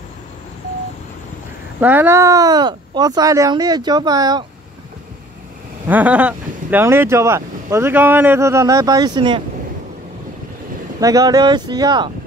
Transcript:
来了，哇塞，两列900哦，两列900，我是刚刚列车长，台110年，那个6月11号。